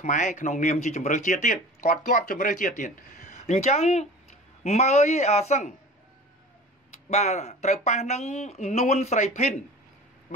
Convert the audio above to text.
ខ្មែរក្នុងនាមជាជម្រើសជាតិទៀត គាត់ជាប់ជម្រើសជាតិទៀត។ អញ្ចឹងមើយសឹងបាទត្រូវប៉ះនឹងនួនស្រីភីន។